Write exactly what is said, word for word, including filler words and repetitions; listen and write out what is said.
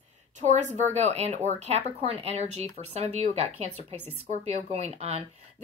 Taurus, Virgo, and or Capricorn energy. For some of you, we got Cancer, Pisces, Scorpio going on.